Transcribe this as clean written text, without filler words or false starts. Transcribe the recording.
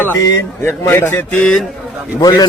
3. एक मिनिट. 103. बोलले.